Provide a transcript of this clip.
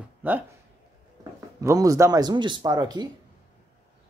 né? Vamos dar mais um disparo aqui.